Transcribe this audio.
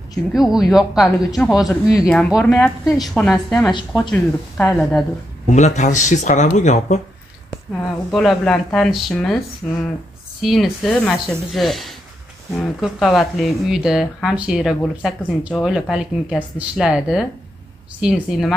Chunki u yoqqanligi uchun hozir uyiga ham bormayapti, ishxonasida ham mana shu qochib yuribdi qayerlardadir. U bilan tanishishingiz qanaqa bo'lgan, opa? U bola bilan tanishishimiz, singlisi mana shu bizni ko'p qavatli uyda hamshira bo'lib 8-oila poliklinikasida ishlaydi. Singlisi endi.